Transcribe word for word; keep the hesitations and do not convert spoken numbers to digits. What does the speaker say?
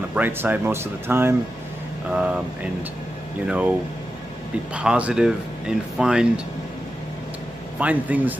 The bright side most of the time, um, and you know, be positive and find find things.